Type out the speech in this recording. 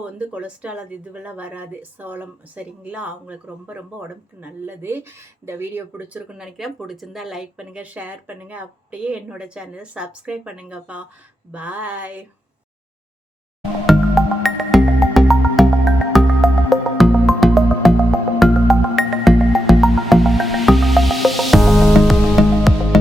வந்து கொலஸ்ட்ரால் அது இதுவெல்லாம் வராது சோளம், சரிங்களா? அவங்களுக்கு ரொம்ப ரொம்ப உடம்புக்கு நல்லது. இந்த வீடியோ பிடிச்சிருக்குன்னு நினைக்கிறேன். பிடிச்சிருந்தா லைக் பண்ணுங்கள், ஷேர் பண்ணுங்கள், அப்படியே என்னோடய சேனலை சப்ஸ்கிரைப் பண்ணுங்கப்பா. பாய்.